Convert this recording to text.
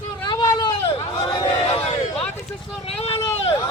రావాలి, పాత సిస్టమ్ రావాలి.